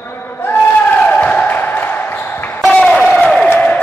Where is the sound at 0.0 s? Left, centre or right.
Left.